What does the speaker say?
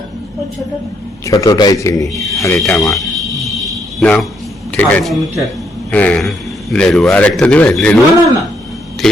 ছোটটাই চিনি, আর এটা আমার। নাও, ঠিক আছে। হ্যাঁ, লেড়ুয়া আর একটা দেবে? লেড়ুয়া। না না। ঠিক।